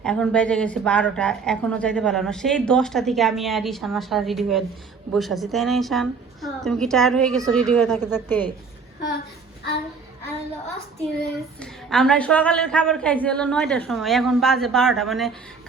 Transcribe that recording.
এখন বেজে গেছে 12টা, এখনও যাইতে পারলাম না। সেই 10টা থেকে আমি আর ঈশান আসা রেডি হয়ে বসে আছি, তাই না ঈশান? তুমি কি টায়ার্ড হয়ে গেছো রেডি হয়ে থাকতে থাকতে? হ্যাঁ, আর অস্থির হয়ে গেছি। আমরা সকালের খাবার খাইছি হলো 9টার সময়, এখন বাজে 12টা, মানে।